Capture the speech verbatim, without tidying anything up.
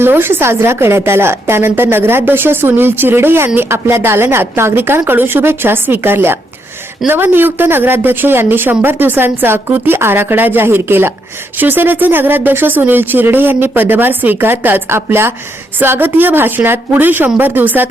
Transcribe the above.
जल्लोष साजरा करण्यात आला. त्यानंतर नगराध्यक्ष सुनील चिरडे यांनी आपल्या दालनात नागरिकांकडून शुभेच्छा स्वीकारल्या. नवनियुक्त नगराध्यक्ष यांनी शंभर दिवसांचा कृती आराखडा जाहीर केला. शिवसेनेचे नगराध्यक्ष सुनील चिरडे यांनी पदभार स्वीकारताच आपल्या स्वागतीय भाषणात पुढील शंभर दिवसात.